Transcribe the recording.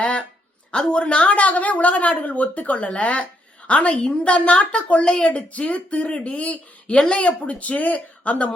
அது ஒரு நாடாகவே உலக நாடுகள் ஒத்துக்கொள்ளல. ஆனா இந்த நாட்டை கொள்ளையடிச்சு திருடி எல்லைய புடிச்சு அந்த